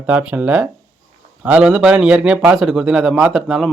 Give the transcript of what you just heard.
அடுத்த ஆப்ஷனில் அதில் வந்து பாருங்கள், நீங்கள் ஏற்கனவே பாஸ்வேர்டு கொடுத்தீங்கன்னா அதை மாற்றுறதுனால.